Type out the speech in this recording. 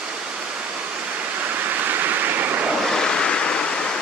(no speech)